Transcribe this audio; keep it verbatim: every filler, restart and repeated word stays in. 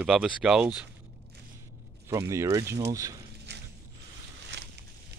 Of other skulls from the originals.